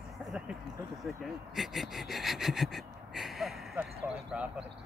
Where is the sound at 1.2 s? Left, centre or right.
Centre.